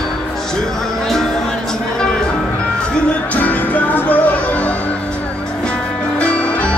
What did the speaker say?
In the Tootie Gumbo.